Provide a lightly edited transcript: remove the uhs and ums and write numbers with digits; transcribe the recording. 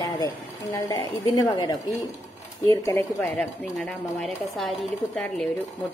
അല്ലാതെ നിങ്ങളുടെ ഇതിന് പകരം, ഈ ഈർക്കലയ്ക്ക് പകരം നിങ്ങളുടെ അമ്മമാരൊക്കെ സാരിയിൽ കുത്താറില്ലേ ഒരു